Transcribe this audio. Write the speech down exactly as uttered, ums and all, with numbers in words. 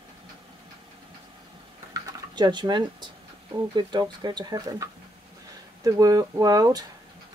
Judgment. All good dogs go to heaven. The wor- world.